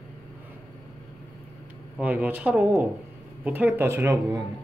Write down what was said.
아, 이거 차로 못하겠다, 저녁은.